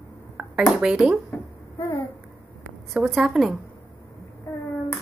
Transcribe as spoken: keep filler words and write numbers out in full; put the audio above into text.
Are you waiting? Hmm. So what's happening? Um.